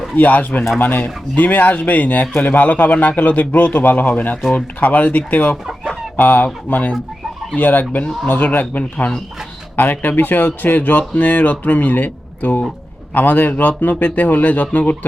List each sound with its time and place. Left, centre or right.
0.2 s speech: left